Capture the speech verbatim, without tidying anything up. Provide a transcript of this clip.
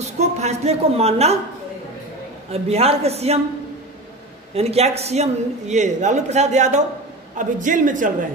उसको फैसले को मानना। बिहार के सीएम यानी कि एक्स सीएम ये लालू प्रसाद यादव अभी जेल में चल रहे हैं।